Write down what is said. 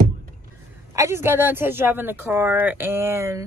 I just got done test driving the car, and